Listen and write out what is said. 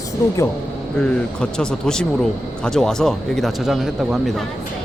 수로교를 거쳐서 도심으로 가져와서 여기다 저장을 했다고 합니다.